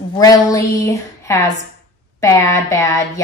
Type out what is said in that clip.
Really has bad, bad